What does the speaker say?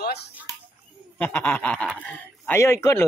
Ayo ikut lo.